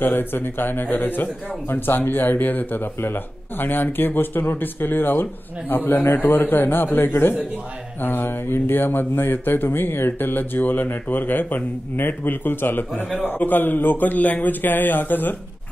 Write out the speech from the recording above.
करायचं आणि काय नाही करायचं, पण चांगली आयडिया देतात आपल्याला. आणि आणखी एक गोष्ट नोटीस केली राहुल, आपल्या नेटवर्क आहे ना आपल्या इकडे, इंडियामधनं येतंय तुम्ही, एअरटेलला जिओला नेटवर्क आहे, पण नेट बिलकुल चालत नाही. लोकल लँग्वेज काय है यहाँ का सर?